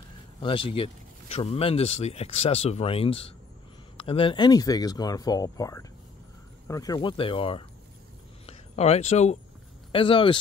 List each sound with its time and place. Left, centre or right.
0.4 s speech: left